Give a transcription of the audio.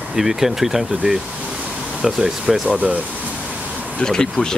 If you can, 3 times a day, just to express all the... Just keep pushing.